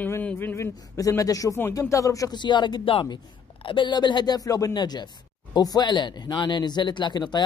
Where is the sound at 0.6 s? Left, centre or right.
Left.